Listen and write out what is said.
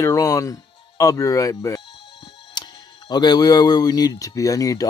Later on, I'll be right back. Okay, we are where we needed to be. I need to